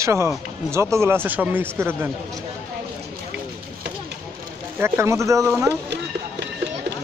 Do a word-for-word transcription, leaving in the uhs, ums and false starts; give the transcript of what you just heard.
সহ যতগুলো আছে সব মিক্স করে দেন। একটার মধ্যে দেওয়া যাবে না?